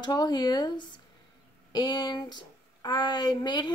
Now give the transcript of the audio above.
Tall he is. And I made him.